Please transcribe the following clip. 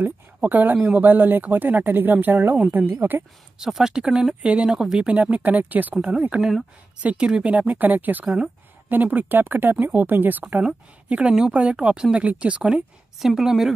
ఒకవేళ మీ మొబైల్లో లేకపోతే నా టెలిగ్రామ్ ఛానల్లో ఉంటుంది. Okay, so first ఇక్కడ నేను ఏదైనా ఒక VPN యాప్ని కనెక్ట్ చేసుకుంటాను. ఇక్కడ నేను సెక్యూర్ VPN యాప్ని కనెక్ట్ చేసుకున్నాను. నేను ఇప్పుడు క్యాప్కట్ యాప్ని ఓపెన్ చేసుకుంటాను. ఇక్కడ new project option మీద క్లిక్ చేసుకొని సింపుల్గా మీరు